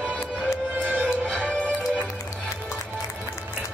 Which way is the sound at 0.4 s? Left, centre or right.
Right.